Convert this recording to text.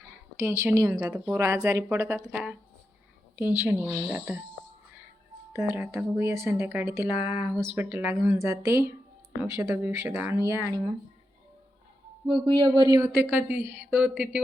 Tension येऊन जातं. पोरं आजारी पडतात का टेन्शन येऊन जातं. तर आता बघूया, संध्याकाळी तिला हॉस्पिटलला घेऊन जाते, औषधं बिवषधं आणूया आणि मग बघूया बरी होते कधी 2-3 दिवस.